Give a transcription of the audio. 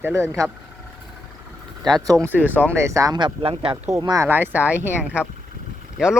เจริญครับ จัดส่งสื่อ2ได้3ครับ หลังจากโทรมาหลายสายแห้งครับ เดี๋ยว